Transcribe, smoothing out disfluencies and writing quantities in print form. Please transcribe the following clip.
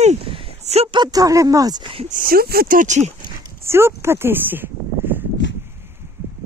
Super tolle Maus. Super Totschi. Super Tessie.